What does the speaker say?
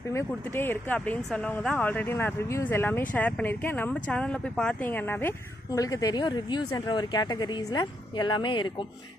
எப்பயுமே கொடுத்துட்டே இருக்குது அப்படின்னு சொன்னவங்க தான். ஆல்ரெடி நான் ரிவ்யூஸ் எல்லாமே ஷேர் பண்ணியிருக்கேன். நம்ம சேனலில் போய் பார்த்தீங்கன்னாவே உங்களுக்கு தெரியும், ரிவ்யூஸ்ன்ற ஒரு கேட்டகரிஸில் எல்லாமே இருக்கும்.